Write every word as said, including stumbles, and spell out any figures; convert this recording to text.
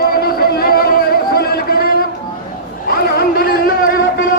আলহামদুলিল্লাহ।